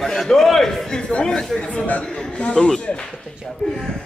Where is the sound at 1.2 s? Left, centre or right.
Centre.